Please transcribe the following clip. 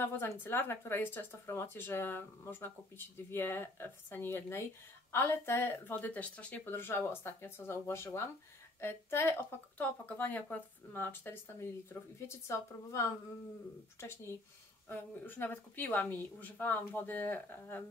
Woda micelarna, która jest często w promocji, że można kupić dwie w cenie jednej, ale te wody też strasznie podrożały ostatnio, co zauważyłam. To opakowanie akurat ma 400 ml i wiecie co, próbowałam wcześniej, już nawet kupiłam i używałam wody